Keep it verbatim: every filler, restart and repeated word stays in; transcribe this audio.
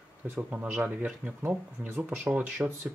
То есть вот мы нажали верхнюю кнопку, внизу пошел отсчет секунд.